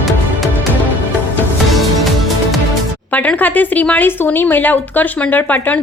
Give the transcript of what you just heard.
પાટણ ખાતે શ્રીમાળી સોની મહિલા ઉત્કર્ષ મંડળ પાટણ.